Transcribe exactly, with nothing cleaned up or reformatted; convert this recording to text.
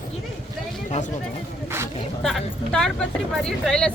ఇది తాడిపత్రి మరియు డ్రైనేజ్.